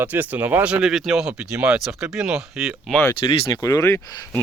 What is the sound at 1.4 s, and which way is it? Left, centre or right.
Speech, centre.